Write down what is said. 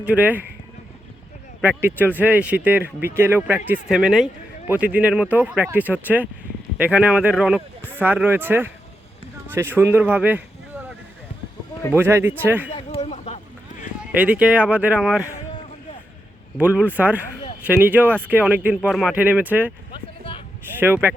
জুড়ে প্র্যাকটিস চলছে। এই শীতের বিকেলেও প্র্যাকটিস থেমে নেই, প্রতিদিনের মতো প্র্যাকটিস হচ্ছে। এখানে আমাদের রনক স্যার রয়েছে, সে সুন্দরভাবে বোঝাই দিচ্ছে। এদিকে আমাদের আমার বুলবুল স্যার, সে নিজেও আজকে অনেকদিন পর মাঠে নেমেছে, সেও।